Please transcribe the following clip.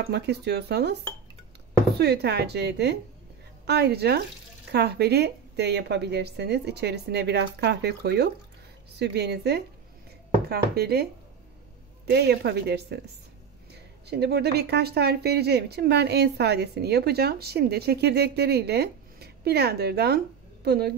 Yapmak istiyorsanız suyu tercih edin. Ayrıca kahveli de yapabilirsiniz. İçerisine biraz kahve koyup sübyenizi kahveli de yapabilirsiniz. Şimdi burada birkaç tarif vereceğim için ben en sadesini yapacağım. Şimdi çekirdekleriyle blenderdan bunu